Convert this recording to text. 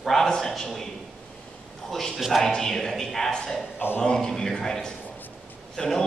Rob essentially pushed this idea that the asset alone can be your credit score. So no